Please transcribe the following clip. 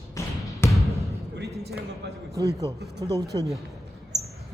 우리 팀 체력만 빠지고 있어. 그러니까 둘 다 우리 편이야.